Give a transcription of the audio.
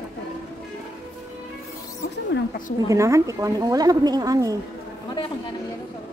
Asa man ang pasuan? Ganahan kay ko ani. Oh, wala na gud mi ing ani. Matay akong kanang yellow sa.